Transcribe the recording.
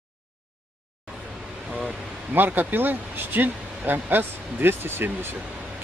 Марка пилы Штиль МС-270.